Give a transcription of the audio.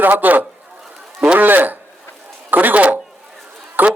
하듯 몰래 그리고.